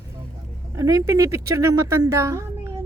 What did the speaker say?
Ano yung pinipicture ng matanda? Ah, may